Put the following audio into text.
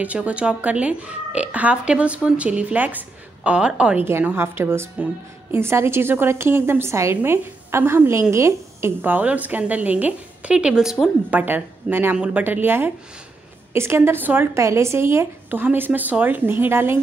मिर्चों को चॉप कर लें, half table spoon chilli flakes और oregano half table spoon. इन सारी चीज़ों को रखेंगे एकदम साइड में। अब हम लेंगे एक बाउल और उसके अंदर लेंगे 3 table spoon butter. मैंने अमूल बटर लिया है। इसके अंदर सॉल्ट पहले से ही है तो हम इसमें सॉल्ट नहीं डालेंगे।